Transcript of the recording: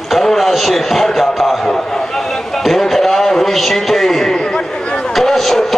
करुणा से भर जाता है। देख रहा हुई सीते कृष्ण।